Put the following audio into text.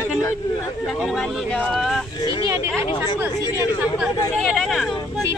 Dah kena balik dah. Sini ada siapa? Sini ada siapa? Sini ada anak. Sini.